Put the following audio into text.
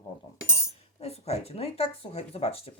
Wodą. No i słuchajcie, no i tak, słuchajcie, zobaczcie.